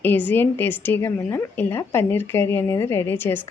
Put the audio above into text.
Easy and టేస్టీగా మనం ఇలా పన్నీర్ కర్రీ అనేది రెడీ చేసుకో.